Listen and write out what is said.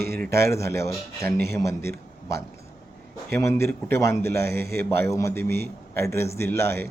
Retire झाल्यावर त्यांनी हे मंदिर बांधलं. हे मंदिर कुठे बांधलेलं आहे हे बायोमध्ये मी ॲड्रेस दिलेला आहे.